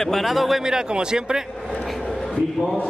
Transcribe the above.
Preparado, güey, mira, como siempre.